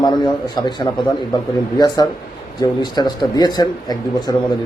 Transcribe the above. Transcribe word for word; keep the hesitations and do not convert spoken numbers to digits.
মাননীয় সাবেক সেনাপ্রধান ইকবাল করিম ভুইয়া স্যার যে উনি স্ট্যাটাসটা দিয়েছেন, এক দুই বছরের মধ্যে।